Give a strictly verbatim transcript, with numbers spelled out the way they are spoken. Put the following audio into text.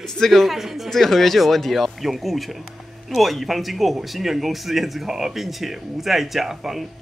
这个这个合约就有问题哦。永固权，若乙方经过火星员工试验之考核，并且无在甲方。